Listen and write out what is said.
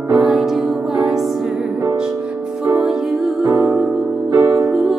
Why do I search for you?